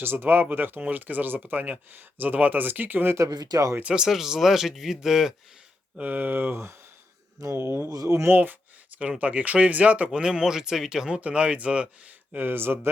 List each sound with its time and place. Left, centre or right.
0.0 s speech: right
3.2 s speech: right
3.9 s speech: centre
6.0 s speech: right
7.9 s speech: right
8.3 s speech: right
12.3 s speech: right